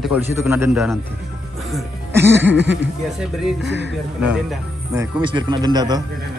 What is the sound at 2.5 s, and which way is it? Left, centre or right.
Speech, right.